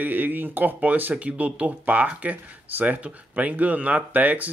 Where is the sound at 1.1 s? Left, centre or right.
Right.